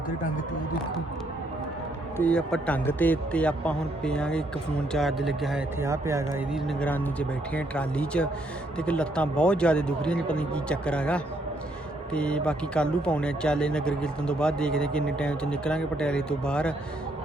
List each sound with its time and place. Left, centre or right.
2.1 s speech: centre